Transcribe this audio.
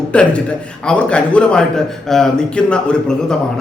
മുട്ടടിച്ചിട്ട് അവർക്ക് അനുകൂലമായിട്ട് നിൽക്കുന്ന ഒരു പ്രകൃതമാണ്.